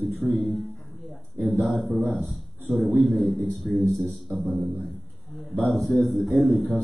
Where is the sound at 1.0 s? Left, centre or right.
Left.